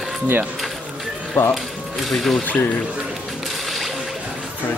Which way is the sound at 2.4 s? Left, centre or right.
Left.